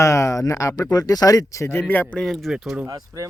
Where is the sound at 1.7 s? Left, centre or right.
Left.